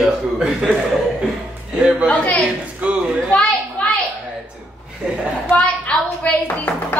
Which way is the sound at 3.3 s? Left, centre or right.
Centre.